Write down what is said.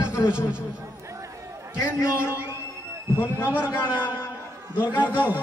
କରୁଛୁ। କେନ୍ phone number କାଣା ଦରକାର ତ?